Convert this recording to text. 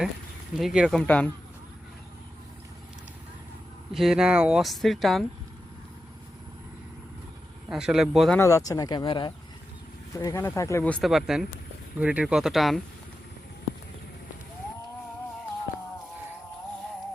দেখি কিরকম টান, এ না অস্থির টান, আসলে বোঝানো যাচ্ছে না ক্যামেরায়। তো এখানে থাকলে বুঝতে পারতেন ঘুড়িটির কত টান।